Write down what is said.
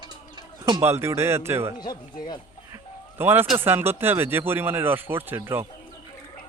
বালতি উঠে যাচ্ছে এবার। সব ভিজে গেল। তোমার আজকে স্নান করতে হবে, যে পরিমাণে রস পড়ছে ড্রপ।